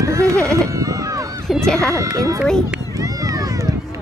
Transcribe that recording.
Good job, Kinsley.